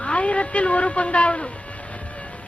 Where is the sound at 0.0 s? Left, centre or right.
Left.